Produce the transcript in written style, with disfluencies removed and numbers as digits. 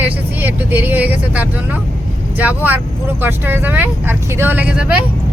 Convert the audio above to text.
এসেছি, একটু দেরি হয়ে গেছে, তার জন্য যাবো আর পুরো কষ্ট হয়ে যাবে আর খিদেও লেগে যাবে।